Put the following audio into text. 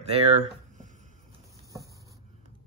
There.